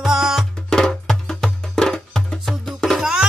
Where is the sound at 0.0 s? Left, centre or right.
Centre.